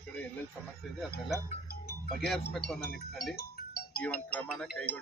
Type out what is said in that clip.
ಕಡೆ ಎಲ್ಲೆಲ್ಲಿ ಸಮಸ್ಯೆ ಇದೆ ಅದನ್ನೆಲ್ಲ ಬಗೆಹರಿಸಬೇಕು ಅನ್ನೋ ನಿಟ್ಟಿನಲ್ಲಿ ಈ ಒಂದು ಕ್ರಮನ ಕೈಗೊಂಡು.